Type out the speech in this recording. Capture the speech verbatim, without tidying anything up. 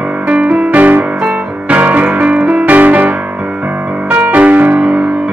(no speech)